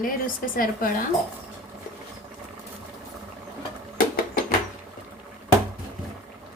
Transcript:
రుచికి సరిపడా.